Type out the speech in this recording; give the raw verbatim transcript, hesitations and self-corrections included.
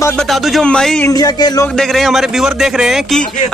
बात बता दूं, जो माई इंडिया के लोग देख रहे हैं, हमारे व्यूअर देख रहे हैं कि।